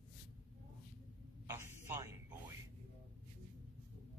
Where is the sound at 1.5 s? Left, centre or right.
Centre.